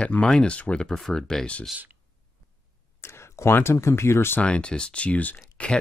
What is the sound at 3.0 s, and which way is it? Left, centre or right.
Speech, left.